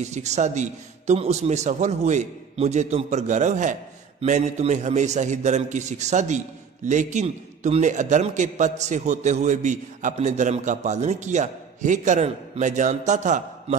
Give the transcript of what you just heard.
शिक्षा दी, तुम उसमें सफल हुए। मुझे तुम पर गर्व है। मैंने तुम्हें हमेशा ही धर्म की शिक्षा दी, लेकिन तुमने अधर्म के पथ से होते हुए भी अपने धर्म का पालन किया। हे कर्ण, मैं जानता था।